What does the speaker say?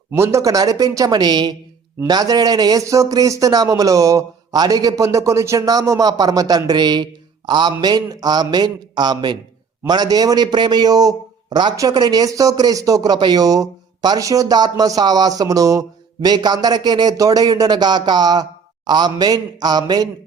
ముందుకు నడిపించమని నజరేయుడైన యేసుక్రీస్తు నామములో అడిగి పొందుకొనుచున్నాము మా పరమ తండ్రి. Amen, amen, amen. మన దేవుని ప్రేమయు రక్షకుడైన యేసుక్రీస్తు కృపయు పరిశుద్ధాత్మ సావాసమును మీకందరికీ తోడయుండునుగాక. Amen, amen.